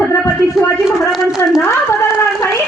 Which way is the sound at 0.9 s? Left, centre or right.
Centre.